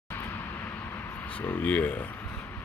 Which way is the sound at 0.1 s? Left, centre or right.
Left.